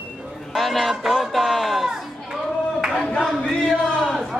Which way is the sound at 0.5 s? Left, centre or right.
Centre.